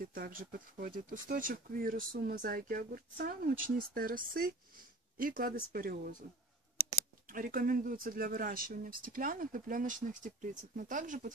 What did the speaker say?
Также подходит. Устойчив к вирусу мозаики огурца, мучнистой росы и кладоспориозу. Рекомендуется для выращивания в стеклянных и пленочных теплицах, но также